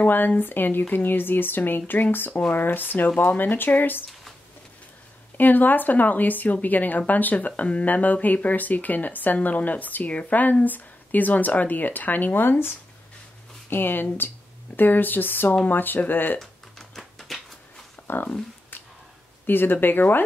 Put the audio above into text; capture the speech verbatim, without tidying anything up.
Ones, and you can use these to make drinks or snowball miniatures. And last but not least, you'll be getting a bunch of memo paper so you can send little notes to your friends. These ones are the tiny ones, and there's just so much of it. Um, these are the bigger ones.